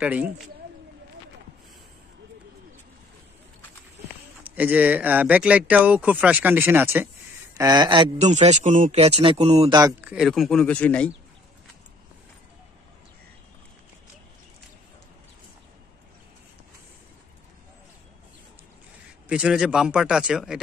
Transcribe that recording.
Ring. এই যে ব্যাকলাইটটাও খুব ফ্রেশ কন্ডিশনে আছে, একদম ফ্রেশ, কোনো ক্র্যাচ নাই, কোনো দাগ এরকম কোনো কিছুই নাই। পিছনে যে বাম্পারটা আছে এটা।